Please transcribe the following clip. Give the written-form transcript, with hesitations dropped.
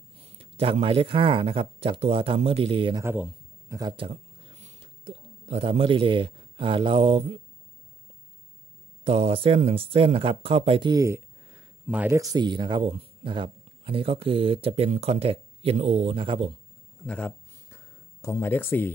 จากหมายเลข5นะครับ จากตัว timer relay นะครับผมนะครับ จาก ตัว timer relay เรา ต่อเส้นหนึ่งเส้นนะครับ เข้าไปที่ หมายเลข4นะครับผมนะครับ อันนี้ก็คือจะเป็น contact NO นะครับผม นะครับ ของหมายเลข4